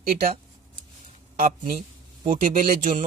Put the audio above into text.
এটা আপনি পোর্টেবলের জন্য।